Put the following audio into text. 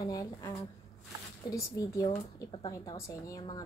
Channel. To this video, ipapakita ko sa inyo yung mga